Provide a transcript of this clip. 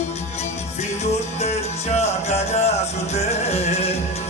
Φιλιούνται κι αγκαλιάζονται.